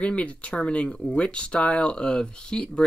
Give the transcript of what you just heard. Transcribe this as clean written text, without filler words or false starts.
We're going to be determining which style of heatbreak